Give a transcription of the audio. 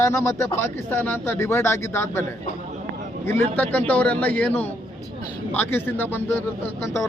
ಮತ್ತು ಪಾಕಿಸ್ತಾನ ಅಂತ ಡಿವೈಡ್ ಆಗಿದ್ದಾದ್ಮೇಲೆ ಇಲ್ಲಿರ್ತಕ್ಕಂಥವರೆಲ್ಲ ಏನು ಪಾಕಿಸ್ತಾನದಿಂದ ಬಂದಿರತಕ್ಕಂಥವ್ರು.